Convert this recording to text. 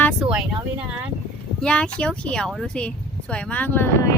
สวยเนาะพี่นัทหญ้าเขียวๆดูสิ สวยมากเลย